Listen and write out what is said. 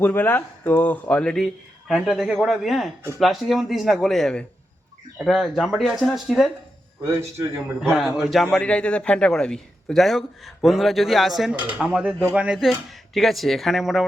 দুপুরবেলা তো অলরেডি ফ্যানটা দেখে করাবি, হ্যাঁ, ওই প্লাস্টিক যেমন দিস না, গলে যাবে। একটা জামবাটি আছে না স্টিলের? হ্যাঁ, ওই জামবাটিটাইতে ফ্যানটা করাবি। তো যাই হোক বন্ধুরা, যদি আসেন আমাদের দোকানেতে, ঠিক আছে, এখানে মোটামুটি।